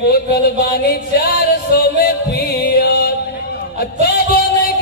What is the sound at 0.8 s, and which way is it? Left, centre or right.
Music, left.